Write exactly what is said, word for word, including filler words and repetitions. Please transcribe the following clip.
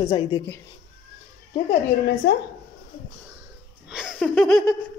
रजाई दे के। क्या कर रही हो रुमैसा?